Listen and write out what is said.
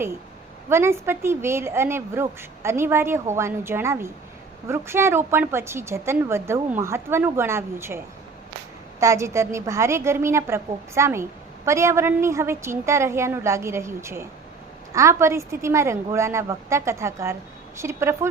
વનસ્પતિ, વેલ અને વૃક્ષ અનિવાર્ય હોવાનું જણાવી વૃક્ષારોપણ પછી જતન વધુ મહત્વનું ગણાવ્યું છે. તાજેતરની ભારે ગરમીના પ્રકોપ સામે પર્યાવરણની હવે ચિંતા રહ્યાનું લાગી રહ્યું છે. આ પરિસ્થિતિમાં રંઘોળાના વક્તા કથાકાર શ્રી પ્રફુલ.